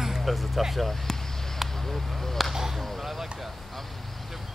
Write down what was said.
That was a tough shot. But I like that. I'm